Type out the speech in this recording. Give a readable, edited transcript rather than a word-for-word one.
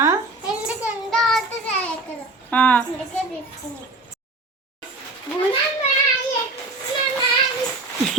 ఎందుకంటే ఆటో ఇక్కడ. అందుకే తీసుకున్నా.